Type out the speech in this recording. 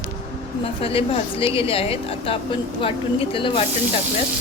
मसाले भाजले गेले आहेत. आता आपण वाटून घेतलेलं वाटण टाकूयात.